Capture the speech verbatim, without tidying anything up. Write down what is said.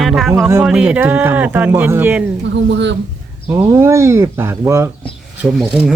นวทางของพ่อลีเด้อตอนเย็น มันคงบ่เฮิม โอ้ย ปากบ่สมบักหุ่ง.